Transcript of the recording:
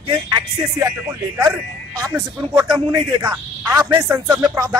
के access act को लेकर आपने सुप्रीम कोर्ट का मुंह नहीं देखा, आपने संसद में प्रावधान।